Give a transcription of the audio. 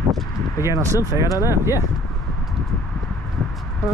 Again or something, I don't know. Yeah.